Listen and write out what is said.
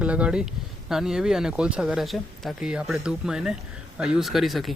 લગાડી નાની એવી અને કોલસા કરે છે, તાકી આપણે ધૂપમાં એને યુઝ કરી શકીએ.